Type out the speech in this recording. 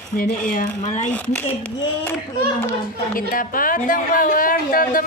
Nenek ya, malah ibu piye, ibu mau nonton. Kita potong wortel.